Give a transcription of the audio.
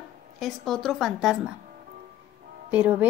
Es otro fantasma. Pero ve.